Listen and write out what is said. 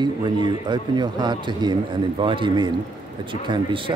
When you open your heart to Him and invite Him in that you can be saved.